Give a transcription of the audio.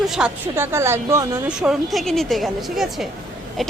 700 টাকা লাগবে অন্যান্য শোরুম থেকে নিতে গেলে, ঠিক আছে? এটা।